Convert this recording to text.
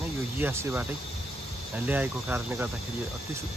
यो युएसएबाटै ल्याएको कारणले गर्दाखेरि अति।